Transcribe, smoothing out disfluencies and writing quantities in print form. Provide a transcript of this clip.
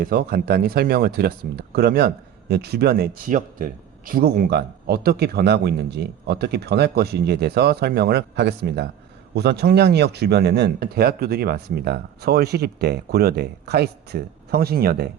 그래서 간단히 설명을 드렸습니다. 그러면 주변의 지역들, 주거 공간 어떻게 변하고 있는지, 어떻게 변할 것인지에 대해서 설명을 하겠습니다. 우선 청량리역 주변에는 대학교들이 많습니다. 서울시립대, 고려대, 카이스트, 성신여대.